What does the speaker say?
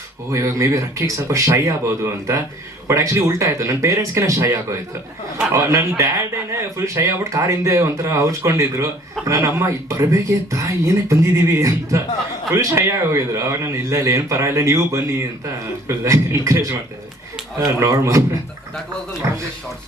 ಓ, ಇವಾಗ may be ರಕ್ಕಿಗೆ ಸ್ವಲ್ಪ ಶೈ ಆಗ್ಬೋದು ಅಂತ. ಬಟ್ ಆ್ಯಕ್ಚುಲಿ ಉಲ್ಟಾ ಆಯ್ತು, ನನ್ನ ಪೇರೆಂಟ್ಸ್ಗೆ ಶೈ ಆಗೋಯ್ತು. ನನ್ನ ಡ್ಯಾಡೇನೆ ಫುಲ್ ಶೈ ಆಗ್ಬಿಟ್ಟು ಕಾರ್ ಹಿಂದೆ ಒಂಥರ ಹೌಚ್ಕೊಂಡಿದ್ರು. ನನ್ನ ಅಮ್ಮ, "ಬರಬೇಕೇ ತಾಯಿ, ಏನಕ್ಕೆ ಬಂದಿದ್ದೀವಿ" ಅಂತ ಫುಲ್ ಶೈ ಆಗೋಗಿದ್ರು. ಅವಾಗ ನಾನು, "ಇಲ್ಲ ಇಲ್ಲ, ಏನು ಪರವಾಗಿಲ್ಲ, ನೀವು ಬನ್ನಿ" ಅಂತ ಫುಲ್ ಎನ್ಕರೇಜ್ ಮಾಡ್ತಾ ಇದ್ದೆ. Normal. That was the longest shot.